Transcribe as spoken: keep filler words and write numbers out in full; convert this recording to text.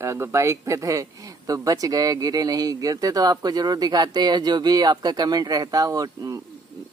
Bike पे थे तो बच गए, गिरे नहीं। गिरते तो आपको जरूर दिखाते हैं, जो भी आपका कमेंट रहता वो।